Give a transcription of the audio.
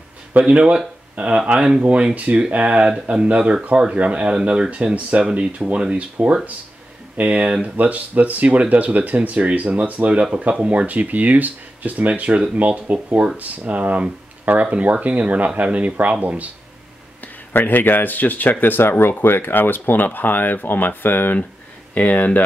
But you know what? I am going to add another card here. I'm going to add another 1070 to one of these ports. And let's see what it does with a 10 series. And let's load up a couple more GPUs just to make sure that multiple ports are up and working and we're not having any problems. All right, hey guys, just check this out real quick. I was pulling up Hive on my phone, and